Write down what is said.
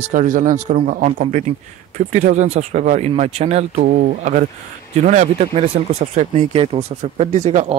इसका result announce करूंगा on completing 50,000 subscriber in my channel. तो अगर जिन्होंने अभी तक मेरे चैनल को सब्सक्राइब नहीं किया है तो सब्सक्राइब कर दीजिएगा।